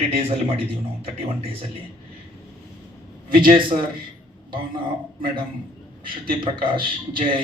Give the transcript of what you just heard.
ಡೇಸಲ್ಲಿ ಮಾಡಿದ್ದೀವಿ ನಾವು, 31 ಡೇಸಲ್ಲಿ. ವಿಜಯ್ ಸರ್, ಭಾವನಾ ಮೇಡಮ್, ಶ್ರುತಿ ಪ್ರಕಾಶ್, ಜೈ.